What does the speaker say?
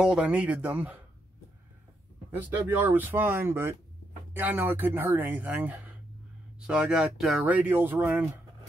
I needed them. SWR was fine, but I know it couldn't hurt anything. So I got radials running.